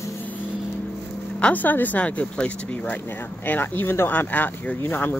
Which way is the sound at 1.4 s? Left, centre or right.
Left.